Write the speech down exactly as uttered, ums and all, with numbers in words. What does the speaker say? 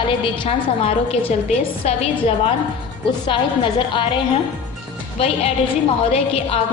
वाले दीक्षांत समारोह के चलते सभी जवान उत्साहित नजर आ रहे हैं। वहीं एडीजी महोदय के।